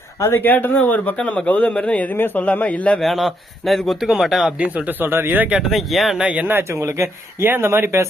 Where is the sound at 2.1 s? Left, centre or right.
Left.